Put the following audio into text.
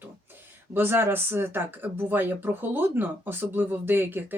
Бо зараз так буває прохолодно, особливо в деяких.